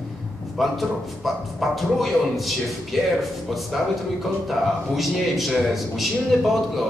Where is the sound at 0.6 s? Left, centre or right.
Centre.